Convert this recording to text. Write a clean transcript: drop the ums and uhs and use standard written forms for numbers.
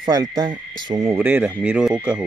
Falta son obreras, miro pocas.